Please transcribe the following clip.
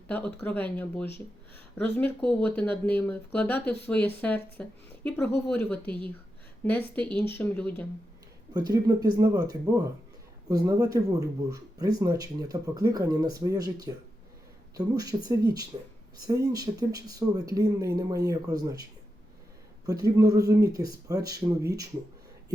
Та откровення Божі, розмірковувати над ними, вкладати в своє серце і проговорювати їх, нести іншим людям. Потрібно пізнавати Бога, узнавати волю Божу, призначення та покликання на своє життя, тому що це вічне, все інше тимчасове, тлінне і не має ніякого значення. Потрібно розуміти спадщину вічну.